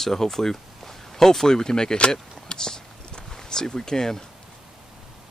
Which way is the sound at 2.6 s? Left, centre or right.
Centre.